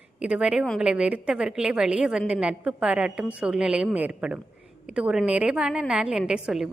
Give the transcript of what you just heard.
இதுவரை உங்களை வெறுத்தவர்களை வழியே வந்து நட்பு பாராட்டும் சூழ்நிலையும் ஏற்படும். இது ஒரு நிறைவான நாள் என்றே சொல்லி.